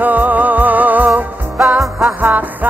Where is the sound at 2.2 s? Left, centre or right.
Right.